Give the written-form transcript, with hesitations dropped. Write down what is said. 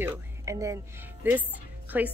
And then this place.